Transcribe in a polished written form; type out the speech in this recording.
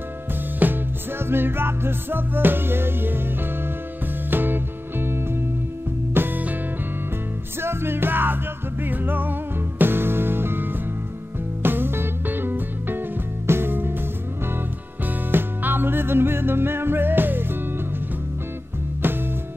Serves me right to suffer, yeah, yeah. Serves me right just to be alone. I'm living with the memory.